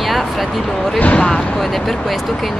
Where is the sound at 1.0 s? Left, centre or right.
Left.